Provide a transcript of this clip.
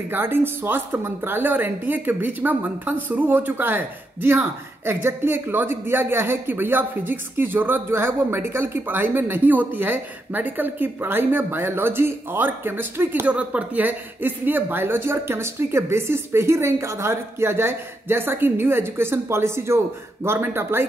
Regarding स्वास्थ्य मंत्रालय और एनटीए के बीच में मंथन शुरू हो चुका है। जी हाँ, एग्जैक्टली एक लॉजिक दिया गया है कि भैया फिजिक्स की जरूरत जो है वो मेडिकल की पढ़ाई में नहीं होती है, मेडिकल की पढ़ाई में बायोलॉजी और केमिस्ट्री की जरूरत पड़ती है, इसलिए बायोलॉजी और केमिस्ट्री के बेसिस पे ही रैंक आधारित किया जाए, जैसा कि new education policy जो गवर्नमेंट अप्लाई।